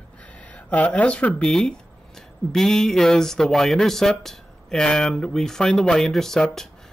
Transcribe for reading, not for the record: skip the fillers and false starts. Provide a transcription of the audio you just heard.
As for b, b is the y-intercept, and we find the y-intercept.